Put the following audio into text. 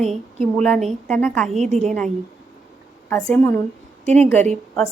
की मुलाने त्यांना काहीही दिले नाही. असे म्हणून तिने गरीब.